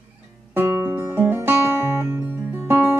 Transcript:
(no speech)